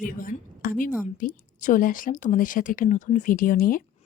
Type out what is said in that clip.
Everyone, আমি মাম্পি, চলে আসলাম তোমাদের সাথে একটা নতুন ভিডিও নিয়ে।